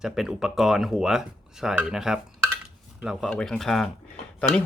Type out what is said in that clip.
จะเป็นอุปกรณ์หัวใส่นะครับ เราก็เอาไว้ข้างๆ ตอนนี้